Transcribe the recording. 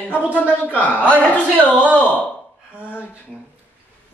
아, 못한다니까. 아, 해주세요. 아, 정말.